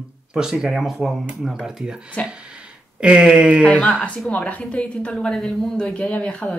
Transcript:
Pues sí, queríamos jugar una partida. Sí. Además, así como habrá gente de distintos lugares del mundo y que haya viajado a